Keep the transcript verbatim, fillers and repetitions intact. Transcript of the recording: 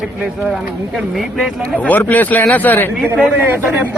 Place కానీ ఇంకా మీ place లో ఎవరి ప్లేస్ లో అయినా సరే. మీ ప్లేస్.